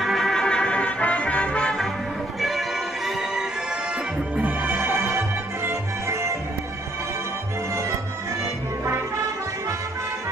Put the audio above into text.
(no speech)